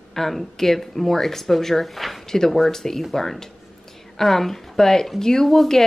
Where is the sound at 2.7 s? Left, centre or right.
Centre.